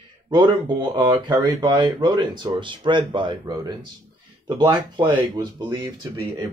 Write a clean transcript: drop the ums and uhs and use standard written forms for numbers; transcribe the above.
Rodent carried by rodents or spread by rodents. The Black Plague was believed to be a